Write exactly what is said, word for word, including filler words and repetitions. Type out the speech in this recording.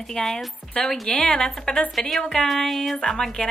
With you guys. So yeah, that's it for this video, guys. I'm gonna get